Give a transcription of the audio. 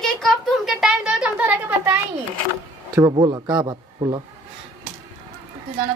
कि कब तू हमके टाइम दे के हम तोरा के बताई। ठीक बा, बोला का बात बोला। तू जाना।